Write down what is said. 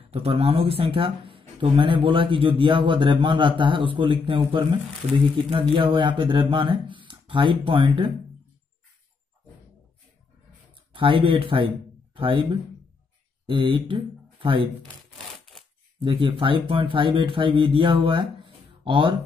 तो परमाणु की संख्या तो मैंने बोला कि जो दिया हुआ द्रव्यमान रहता है उसको लिखते हैं ऊपर में। तो देखिए कितना दिया हुआ यहाँ पे द्रव्यमान है 5.585, 585। देखिए 5.585 ये दिया हुआ है। और